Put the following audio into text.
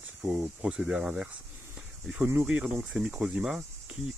Il faut procéder à l'inverse. Il faut nourrir donc ces microzymas qui